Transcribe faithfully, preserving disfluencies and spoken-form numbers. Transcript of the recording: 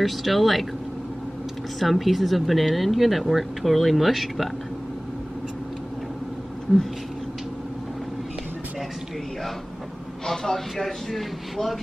There's still like some pieces of banana in here that weren't totally mushed, but in the next video. I'll talk to you guys soon. Love you.